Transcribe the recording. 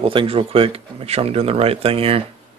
Couple things real quick, make sure I'm doing the right thing here.